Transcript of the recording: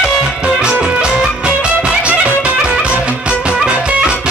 (no speech)